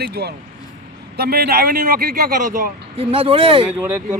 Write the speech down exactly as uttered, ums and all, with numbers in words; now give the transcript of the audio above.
નહીં જોવાનું. તમે ડ્રાઈવરની નોકરી ક્યાં કરો છો? એમના જોડે. જોડે જ.